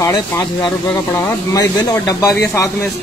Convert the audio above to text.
5,500 रुपये का पड़ा है। मैं बिल और डब्बा भी है साथ में।